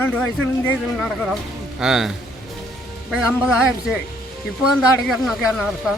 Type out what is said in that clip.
2 வயசுலேருந்தே இதில் நடக்கிறோம். இப்போ 50 ஆயிடுச்சு. இப்போ வந்து அடைக்கிறனாக்கா என்ன அர்த்தம்?